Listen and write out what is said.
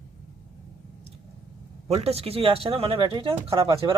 Voltage কিছুই আসছে না, মানে ব্যাটারিটা খারাপ আছে। এবার।